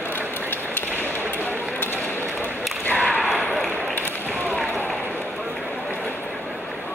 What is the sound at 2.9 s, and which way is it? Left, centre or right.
Whip, left.